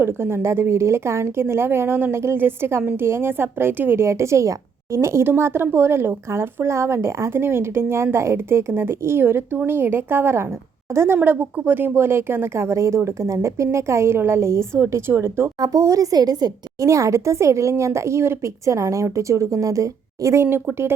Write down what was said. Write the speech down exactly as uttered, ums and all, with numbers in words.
കൊടുക്കുന്നുണ്ട്. അത് വീഡിയോയിൽ കാണിക്കുന്നില്ല. വേണമെന്നുണ്ടെങ്കിൽ ജസ്റ്റ് കമൻറ്റ് ചെയ്യാൻ, ഞാൻ സെപ്പറേറ്റ് വീഡിയോ ആയിട്ട് ചെയ്യാം. പിന്നെ ഇതുമാത്രം പോരല്ലോ, കളർഫുൾ ആവണ്ടേ? അതിന് വേണ്ടിയിട്ട് ഞാൻ ദാ എടുത്തേക്കുന്നത് ഈ ഒരു തുണിയുടെ കവറാണ്. അത് നമ്മുടെ ബുക്ക് പൊതിയും പോലെയൊക്കെ ഒന്ന് കവർ ചെയ്ത് കൊടുക്കുന്നുണ്ട്. പിന്നെ കയ്യിലുള്ള ലേസ് ഒട്ടിച്ചു കൊടുത്തു. അപ്പോൾ ഒരു സൈഡ് സെറ്റ്. ഇനി അടുത്ത സൈഡിൽ ഞാൻ ഈ ഒരു പിക്ചറാണ് ഒട്ടിച്ചു കൊടുക്കുന്നത്. ഇത് ഇന്നുക്കുട്ടിയുടെ.